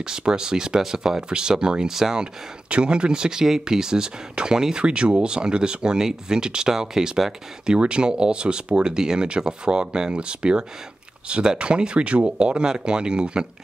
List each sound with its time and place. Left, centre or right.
0.0 s speech: centre
2.7 s speech: right
7.6 s speech: right